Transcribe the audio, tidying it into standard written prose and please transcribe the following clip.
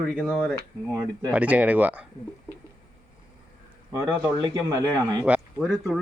ഒഴിക്കുന്ന പോലെ. പഠിച്ചങ്ങ് എടുക്കുക. ഓരോ തുള്ളിക്കും വിലയാണ്. ഒരു തുള്ളി.